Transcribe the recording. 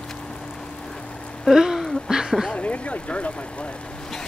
I think I just got like dirt up my butt.